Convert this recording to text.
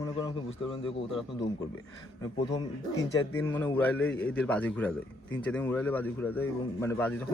মনে করেন আপনি বুঝতে পারবেন যে কবুতর আপনার দম করবে। মানে প্রথম 3-4 দিন মানে উড়াইলেই এদের বাজি ঘুরা যায়, 3-4 দিন উড়াইলে বাজি ঘুরা যায়। এবং মানে বাজি যখন